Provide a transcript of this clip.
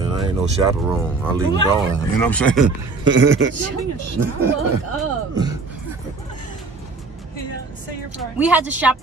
I ain't no chaperone. I leave him gone. You know what I'm saying? Fuck up. Yeah, say your part. We had to chaperone.